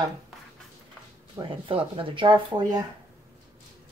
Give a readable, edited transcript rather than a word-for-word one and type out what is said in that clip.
Go ahead and fill up another jar for you.